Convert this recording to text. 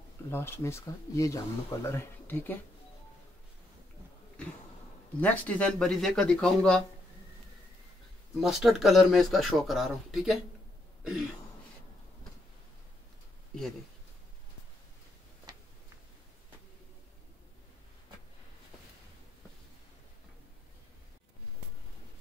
Last में इसका ये जामुन कलर है, ठीक है। नेक्स्ट डिज़ाइन बरीजे का दिखाऊंगा, मस्टर्ड कलर में इसका शो करा रहा हूँ, ठीक है। ये देखिए।